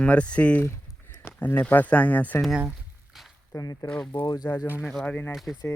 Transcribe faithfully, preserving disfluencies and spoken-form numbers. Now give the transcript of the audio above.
મરસી અને પાછા અહીંયા સણિયા. તો મિત્રો, બહુ ઝાઝો અમે વાવી નાખ્યું છે.